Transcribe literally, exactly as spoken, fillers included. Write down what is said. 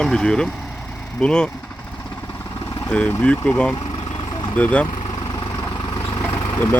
Biliyorum. Bunu e, büyük babam, dedem ve ben.